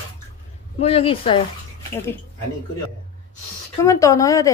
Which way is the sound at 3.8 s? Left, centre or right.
Centre.